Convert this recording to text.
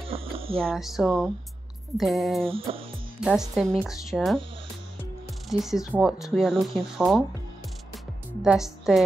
Yeah, so that's the mixture. This is what we are looking for. That's the